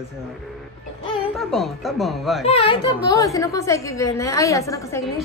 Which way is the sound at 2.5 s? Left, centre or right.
Centre.